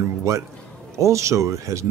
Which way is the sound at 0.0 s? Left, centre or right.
Right.